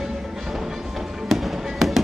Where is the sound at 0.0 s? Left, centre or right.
Centre.